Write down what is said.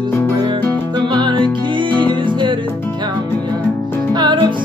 Is where the monarchy is headed. Count me out of.